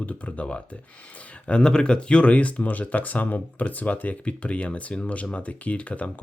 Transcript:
Буду продавати. Наприклад, юрист може так само працювати як підприємець, він може мати кілька там.